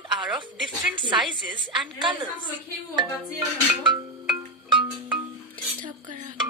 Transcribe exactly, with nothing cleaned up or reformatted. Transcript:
Are of different sizes and colors. Stop.